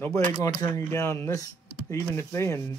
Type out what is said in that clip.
Nobody gonna turn you down in this, even if they